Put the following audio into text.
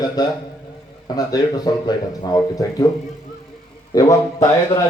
ಅಂತ ಅಣ್ಣ, ದಯವಿಟ್ಟು ಸ್ವಲ್ಪ ಲೈಟ್ ಅಂತ. Okay, thank you. ಎವಂ ತಾಯಂದ್ರ.